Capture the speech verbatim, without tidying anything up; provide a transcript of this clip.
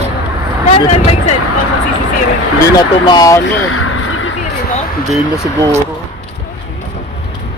Dahil ang cellphone, magsisisiri mo. Hindi na tumano. Sisisiri mo? Hindi na siguro.